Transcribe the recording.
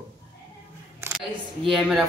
ये है मेरा।